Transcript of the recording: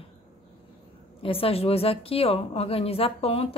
Essas duas aqui, ó, organiza a ponta.